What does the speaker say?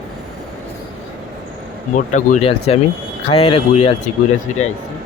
বোটটা ঘুরে আলছি আমি, খাইয়া ঘুরে আলছি, ঘুরে ফিরে আইছি।